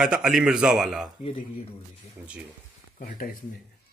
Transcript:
था अली मिर्जा वाला। ये देखिए, ये डोर देखिए जी, कांटा इसमें।